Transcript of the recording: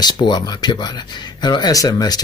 ပို့ရမှာဖြစ်ပါတယ်။အဲ့တော့ SMS။